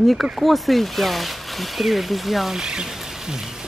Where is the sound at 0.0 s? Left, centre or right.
Centre.